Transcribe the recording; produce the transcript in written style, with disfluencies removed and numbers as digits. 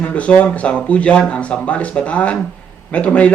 Ng Luzon, kasama po dyan ang Zambales, Bataan, Metro Manila.